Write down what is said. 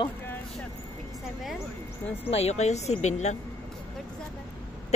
27? Mas mayo kayo 7 lang. 37.